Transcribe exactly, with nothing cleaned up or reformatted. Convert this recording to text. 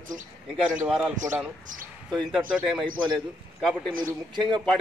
ఇంకా రెండు వారాలు కూడాను. సో ఇంతటితో ఏం అయిపోలేదు. కాబట్టి మీరు ముఖ్యంగా పాటి.